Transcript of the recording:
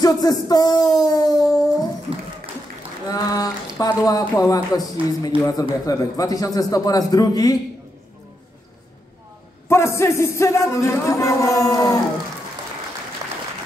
2100! Padła, płała, kości zmieniła, zrobiła chlebek. 2100 po raz drugi. Po raz trzeci sprzedany!